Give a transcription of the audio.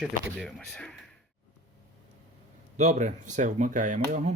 Подивимося. Добре, все, вмикаємо його.